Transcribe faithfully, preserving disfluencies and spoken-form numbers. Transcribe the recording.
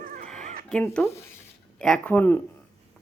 কিন্তু এখন।